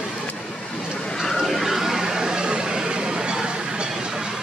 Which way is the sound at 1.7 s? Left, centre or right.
Centre.